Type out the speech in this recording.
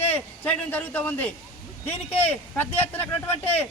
చేయడం జరుగుతూ ఉంది. దీనికి పెద్ద ఎత్తున.